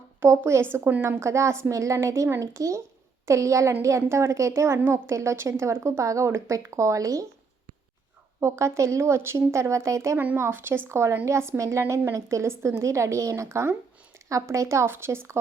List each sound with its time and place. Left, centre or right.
0.2 s a woman's voice: right
1.2 s a woman's voice: right
4.8 s a woman's voice: right
5.0 s a woman's voice: right
8.4 s a woman's voice: right